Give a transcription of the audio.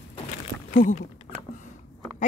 I